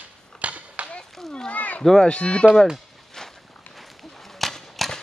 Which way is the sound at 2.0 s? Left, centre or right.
Left.